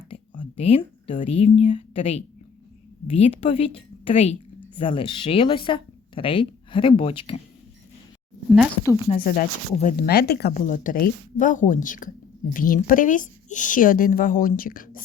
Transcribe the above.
1 дорівнює 3. Відповідь 3. Залишилося 3 грибочки. Наступна задача. У ведмедика було 3 вагончики. Він привіз іще один вагончик.